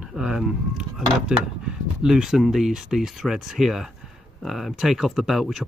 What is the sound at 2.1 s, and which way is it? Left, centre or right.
Speech, centre.